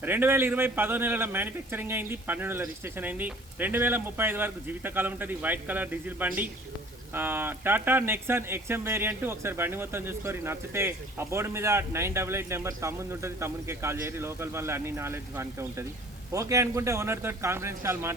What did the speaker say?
2020 10వ నెలల మ్యానుఫ్యాక్చరింగ్ అయింది, 12 నెలల రిజిస్ట్రేషన్ అయింది. 2035 వరకు జీవితకాలం ఉంటుంది. White colour diesel బండి, టాటా నెక్సాన్ XM variant. ఒకసారి బండి మొత్తం చూసుకొని నచ్చితే ఆ బోర్డు మీద 988 నెంబర్ తమ్ముంది ఉంటుంది, తమ్మునికే కాల్ చేయరు. లోకల్ వల్ల అన్ని నాలెడ్జ్ వానికే ఉంటుంది. ఓకే అనుకుంటే ఓనర్ తోటి కాన్ఫరెన్స్ కాల్.